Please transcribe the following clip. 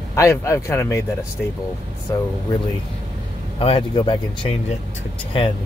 I've kind of made that a staple, so really, I had to go back and change it to 10.